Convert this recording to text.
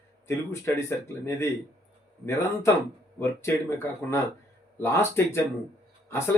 Telugu study circle అనేది నిరంతరం work చేయడమే కాకుండా లాస్ట్ ఎగ్జామ్ అసలు.